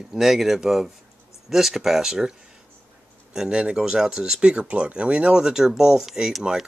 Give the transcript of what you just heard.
Negative of this capacitor, and then it goes out to the speaker plug. And we know that they're both 8